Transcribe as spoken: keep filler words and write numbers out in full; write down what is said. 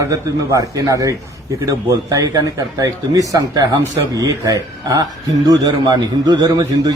जर तुम्ही भारतीय नागरिक इकडे बोलताय का नाही करताय, तुम्हीच सांगताय हम सब एक आहे. हा हिंदू धर्म आणि हिंदू धर्मच हिंदू.